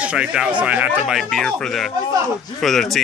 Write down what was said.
Striked out, so I had to buy beer for their team.